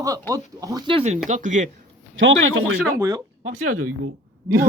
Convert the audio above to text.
확실할 수 있습니까? 그게 정확한 근데 이거 정보입니까? 확실한 거예요? 확실하죠 이거.